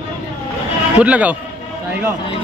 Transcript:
कुठलं गाव?